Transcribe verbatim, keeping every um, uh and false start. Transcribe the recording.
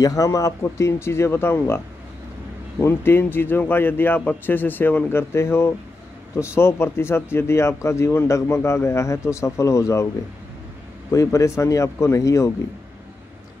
यहाँ मैं आपको तीन चीज़ें बताऊंगा। उन तीन चीज़ों का यदि आप अच्छे से सेवन करते हो तो सौ प्रतिशत यदि आपका जीवन डगमगा गया है तो सफल हो जाओगे, कोई परेशानी आपको नहीं होगी।